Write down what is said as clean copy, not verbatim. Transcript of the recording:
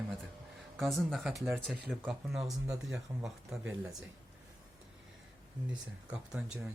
Qazın da xətləri çəkilib qapının ağzındadır, yaxın vaxtda veriləcək. İndi isə qapıdan girən.